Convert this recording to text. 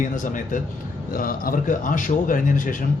ചെയ്യുന്ന സമയത്ത് അവർക്ക് ആ ഷോ കഴിഞ്ഞതിന് ശേഷം.